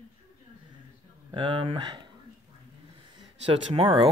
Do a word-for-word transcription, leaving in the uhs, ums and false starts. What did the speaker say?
Um, so tomorrow.